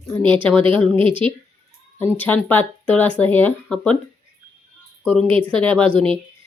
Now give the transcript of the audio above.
आणि याच्यामध्ये घालून घ्यायची आणि छान पातळ असं हे आपण करून घ्यायचं सगळ्या बाजूने.